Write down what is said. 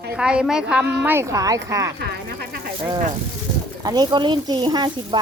ไข่ไม่คำไม่ขายค่ะ ขายนะคะ ถ้าไข่ไม่คำ อันนี้ก็ลิ้นจี่ 50 บาท